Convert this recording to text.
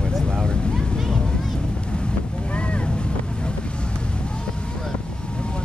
It's louder.